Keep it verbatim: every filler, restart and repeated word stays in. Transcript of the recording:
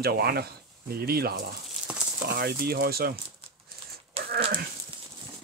就玩啦，哩哩嗱嗱，快啲開箱。